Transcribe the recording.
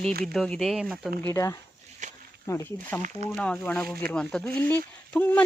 ಇಲ್ಲಿ ಬಿದ್ದೋಗಿದೆ ಮತ್ತೊಂದು ಗಿಡ ನೋಡಿ, ಇದು ಸಂಪೂರ್ಣವಾಗಿ ಒಣಗೋಗಿರುವಂಥದ್ದು. ಇಲ್ಲಿ ತುಂಬ.